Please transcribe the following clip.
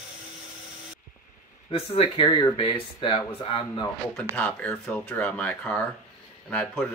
This is a carrier base that was on the open top air filter on my car, and I put it